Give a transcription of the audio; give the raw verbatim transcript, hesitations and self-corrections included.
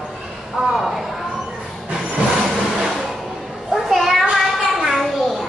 哦。我想要画在哪里？